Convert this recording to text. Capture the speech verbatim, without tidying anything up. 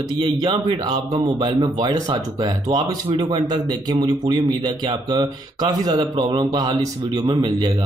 है या फिर आपका मोबाइल में वायरस आ चुका है। तो आप इस वीडियो को अंत तक देखें, मुझे पूरी उम्मीद है कि आपका काफ़ी ज़्यादा प्रॉब्लम का हल इस वीडियो में मिल जाएगा।